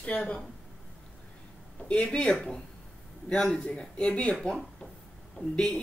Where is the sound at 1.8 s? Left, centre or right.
Left.